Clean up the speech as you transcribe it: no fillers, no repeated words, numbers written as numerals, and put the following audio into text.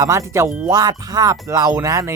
ามารถที่จะวาดภาพเรานะใน